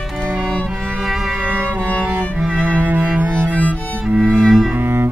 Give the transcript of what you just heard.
(no speech)